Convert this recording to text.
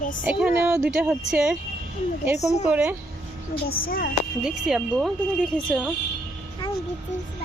এখানেও দুইটা হচ্ছে এরকম করে। দেখছি আব্বু, তুমি দেখেছো?